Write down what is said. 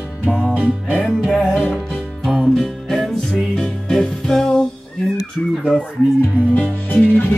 Mom and Dad, come and see. It fell into the 3D TV.